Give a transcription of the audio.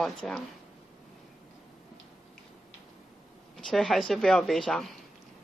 这样，所以还是不要悲伤。